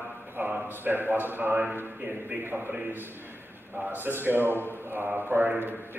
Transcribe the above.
Spent lots of time in big companies, Cisco, prior to